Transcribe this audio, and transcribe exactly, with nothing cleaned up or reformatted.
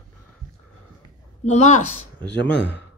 No más. Es llamada.